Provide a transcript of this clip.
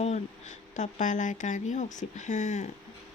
ต้น ต่อไปรายการที่65